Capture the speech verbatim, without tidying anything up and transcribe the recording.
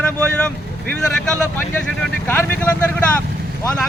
భోజనం, వివిధ రకాల్లో పనిచేసేటువంటి కార్మికులందరూ కూడా వాళ్ళ.